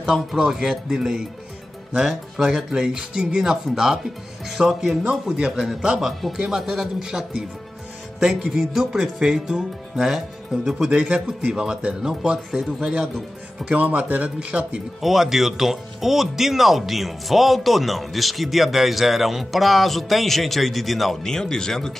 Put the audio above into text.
Um projeto de lei, né? Projeto de lei extinguindo a Fundap, só que ele não podia apresentar, porque é matéria administrativa. Tem que vir do prefeito, né? Do Poder Executivo a matéria, não pode ser do vereador, porque é uma matéria administrativa. Ô Adilton, o Dinaldinho volta ou não? Diz que dia 10 era um prazo, tem gente aí de Dinaldinho dizendo que